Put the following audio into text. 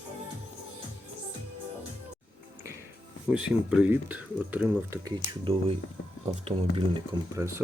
Усім привіт! Отримав такий чудовий автомобільний компресор.